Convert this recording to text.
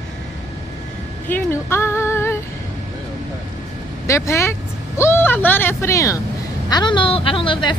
Pier Noir. They're packed? Ooh, I love that for them. I don't know. I don't love that.